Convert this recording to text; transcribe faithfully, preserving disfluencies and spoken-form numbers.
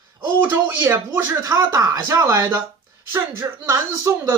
欧洲也不是他打下来的，甚至南宋的。